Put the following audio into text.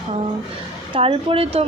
তারপরে তো।